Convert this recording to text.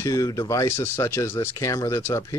To devices such as this camera that's up here.